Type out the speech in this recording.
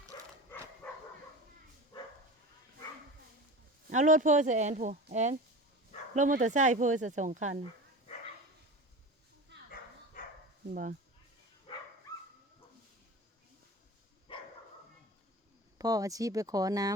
เอารถเพอเสแอนผู้แอน รถมอเตอร์ไซค์เพอเสสองคัน บ่ พ่ออาชีพไปขอน้ำ